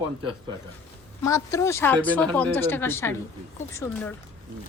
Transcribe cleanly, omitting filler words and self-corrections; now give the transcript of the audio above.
50 টাকা। মাত্র 750 টাকার শাড়ি, খুব সুন্দর।